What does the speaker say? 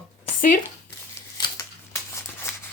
Сир.